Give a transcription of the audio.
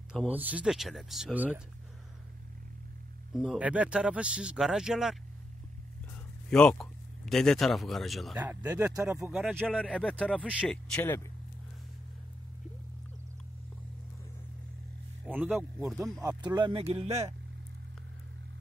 Tamam. Siz de Çelebisiniz. Evet. Yani. No. Ebe tarafı siz Karacalar. Yok. Dede tarafı Karacalar. Ya dede tarafı Karacalar, ebe tarafı şey Çelebi. Onu da kurdum. Abdullah Megil'le.